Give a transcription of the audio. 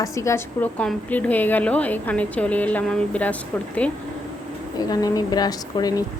বাসি কাজ পুরো কমপ্লিট হয়ে গেল। এখানে চলে এলাম আমি ব্রাশ করতে। এখানে আমি ব্রাশ করে নিচ্ছি।